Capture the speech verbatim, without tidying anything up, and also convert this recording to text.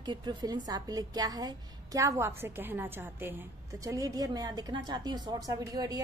की true feelings आपके लिए क्या है, क्या वो आपसे कहना चाहते हैं। तो चलिए डियर, मैं यहाँ देखना चाहती हूँ, शॉर्ट सा वीडियो है डियर।